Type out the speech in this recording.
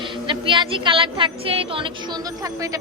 এটা পেঁয়াজি কালার থাকছে, এটা অনেক সুন্দর থাকবে। এটা।